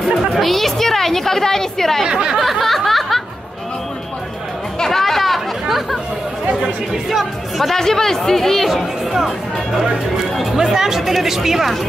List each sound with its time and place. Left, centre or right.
0.3 s a woman's voice: centre
2.0 s speech: right
2.3 s snicker: centre
4.7 s chatter: centre
6.5 s chatter: centre
7.1 s music: centre
7.7 s speech: centre
10.3 s speech: centre